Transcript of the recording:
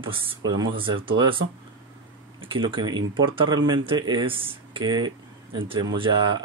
Pues podemos hacer todo eso. Aquí lo que importa realmente es que entremos ya.